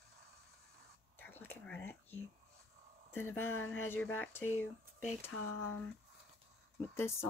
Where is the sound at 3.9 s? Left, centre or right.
Centre.